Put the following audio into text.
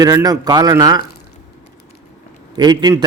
இது ரெண்டும் காலனா 18.